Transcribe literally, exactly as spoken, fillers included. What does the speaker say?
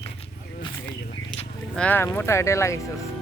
হ্যাঁ, মোটা এটা লাগাইছিস।